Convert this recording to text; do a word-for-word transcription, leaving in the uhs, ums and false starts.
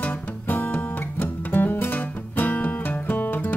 (no speech)